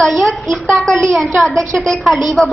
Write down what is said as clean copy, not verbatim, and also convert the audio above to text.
सय्यद इस्ताक अली यांच्या अध्यक्षतेखाली व.